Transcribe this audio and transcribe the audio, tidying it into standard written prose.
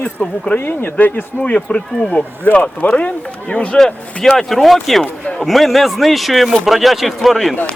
Місто в Україні, де існує притулок для тварин, і вже 5 років ми не знищуємо бродячих тварин.